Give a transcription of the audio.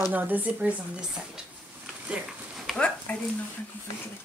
Oh no, the zipper is on this side. There. What? I didn't open completely.